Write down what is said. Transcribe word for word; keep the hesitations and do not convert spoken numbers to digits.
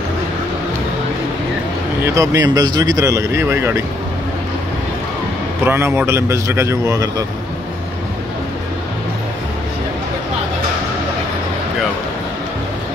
ये तो अपनी एम्बेसडर की तरह लग रही है भाई गाड़ी, पुराना मॉडल एम्बेसडर का जो हुआ करता था। क्या बात।